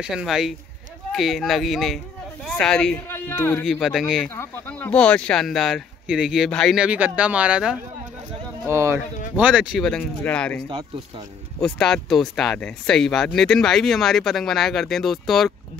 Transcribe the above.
रोशन भाई के नगीने, सारी दूर की पतंगें बहुत शानदार। ये देखिए भाई ने अभी गद्दा मारा था और बहुत अच्छी पतंग लड़ा रहे हैं। उस्ताद तो उस्ताद है। उस्ताद तो उस्ताद हैं, सही बात। नितिन भाई भी हमारे पतंग बनाया करते हैं दोस्तों, और।